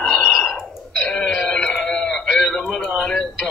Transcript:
Ciidamadaani.